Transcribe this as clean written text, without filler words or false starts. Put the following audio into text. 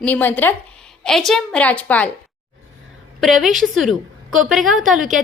निमंत्रक HM Rajpal. प्रवेश सुरू. कोपरगाव तालुक्यात.